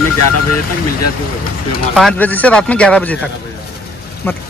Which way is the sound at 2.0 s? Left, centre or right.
Centre.